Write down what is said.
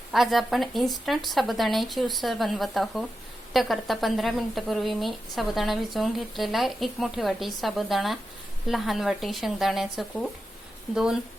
आज आपण इन्स्टंट साबुदाण्याची उसळ बनवत आहोत. त्याकरता 15 मिनिटापूर्वी मी साबुदाणा भिजवून घेतलेला आहे. एक मोठी वाटी साबुदाणा, लहान वाटी शेंगदाण्याचं कूट, 2.